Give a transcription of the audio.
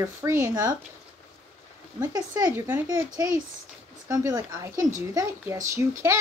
You're freeing up. And like I said, you're going to get a taste. It's going to be like, I can do that? Yes, you can.